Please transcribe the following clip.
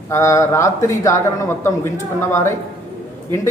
రాత్రి జాగరణ మొత్తం ముగించుకున్న వారై ఇంటికి.